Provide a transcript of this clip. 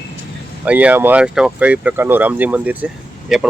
અહીંયા મહારાષ્ટ્રમાં કઈ પ્રકારનું રામજી મંદિર છે એ પણ.